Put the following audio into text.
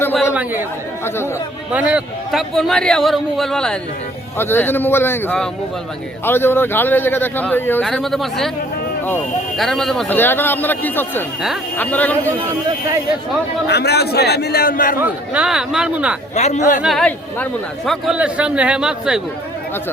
Mobile ভাঙে গেছে। আচ্ছা আচ্ছা। মানে থাপ্পড় মারিয়া ওর মোবাইল বালাই দিছে। আচ্ছা, এই জন্য মোবাইল ভেঙে গেছে। হ্যাঁ, মোবাইল ভাঙে গেছে। আর ওই যে ওনার ঘাড়ের এই জায়গায় দেখলাম যে ইয়ে হয়েছে। গাড়ির মধ্যে মারছে। ও। গাড়ির মধ্যে মারছে। আচ্ছা, এখন আপনারা কি চাচ্ছেন? হ্যাঁ, আপনারা এখন কি চাচ্ছেন? আমরা সবাই মিলে এখন মারমু। না, মারমু না। মারমু। না, এই মারমু না, সকলের সামনে হ্যাঁ মাপ চাইবো। আচ্ছা।